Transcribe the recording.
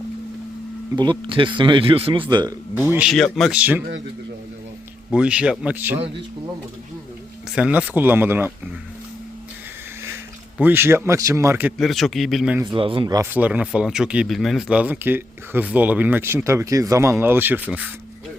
Bulup teslim ediyorsunuz da bu işi yapmak için Nerededir acaba? Bu işi yapmak için Daha önce hiç kullanmadım, bilmiyorum. Sen nasıl kullanmadın abi? Bu işi yapmak için marketleri çok iyi bilmeniz lazım. Raflarını falan çok iyi bilmeniz lazım ki hızlı olabilmek için, tabii ki zamanla alışırsınız.